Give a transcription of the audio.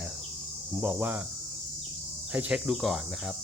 ผมบอกว่า ให้เช็คดูก่อนนะครับ